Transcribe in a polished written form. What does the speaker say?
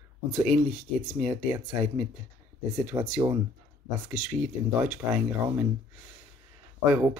Und so ähnlich geht es mir derzeit mit der Situation, was geschieht im deutschsprachigen Raum in Europa.